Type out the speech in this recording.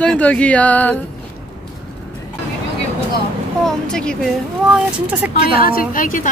정덕이야. 여기 뭐가? 어, 움직이고. 와, 야, 진짜 새끼다. 아직 애기다.